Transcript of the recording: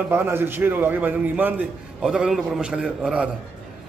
په نازل شوی او هغه باندې ایمان دی او دغه زموږ پر مشغله را ده.